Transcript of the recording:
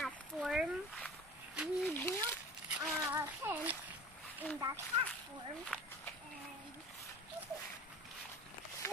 Platform. We built a tent in that platform and.